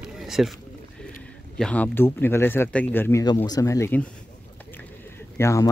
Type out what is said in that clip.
सिर्फ यहाँ अब धूप निकल रही है, ऐसा लगता है कि गर्मी का मौसम है, लेकिन यहाँ हमारे।